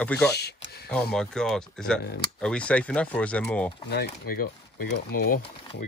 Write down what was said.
Have we got? Oh my God! Is that? Are we safe enough, or is there more? No, we got more. We